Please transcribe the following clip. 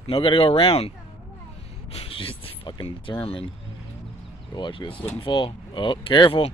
No, gotta go around. She's fucking determined. Watch this slip and fall. Oh, careful.